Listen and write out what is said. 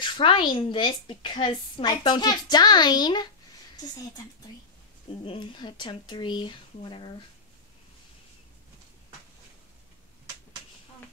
Trying this because my phone keeps dying. Just say attempt 3. Attempt 3, whatever.